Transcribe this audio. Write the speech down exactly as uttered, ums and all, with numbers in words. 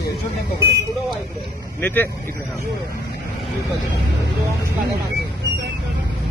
नेते इकडे हा.